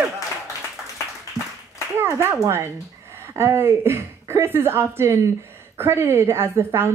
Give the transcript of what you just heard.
Yeah, that one. Chris is often credited as the founder.